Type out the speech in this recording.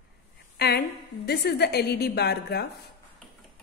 And this is the LED bar graph.